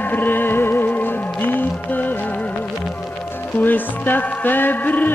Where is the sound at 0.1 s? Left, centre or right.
Left.